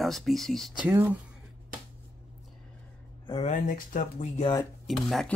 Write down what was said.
Species 2. Alright, next up we got Immaculate.